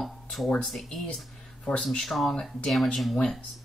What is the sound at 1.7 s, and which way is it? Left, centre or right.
Speech, centre.